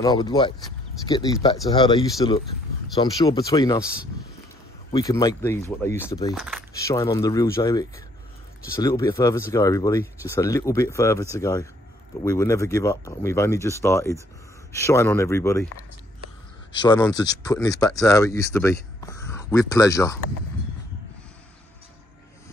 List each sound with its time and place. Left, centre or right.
0.0 s speech: centre
4.9 s speech: centre
8.8 s speech: centre
16.7 s speech: centre